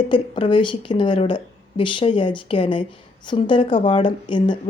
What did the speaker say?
പ്രവേശിക്കുന്നവരോട് ഭിക്ഷ യാചിക്കാനായി സുന്ദരകവാടം എന്ന്.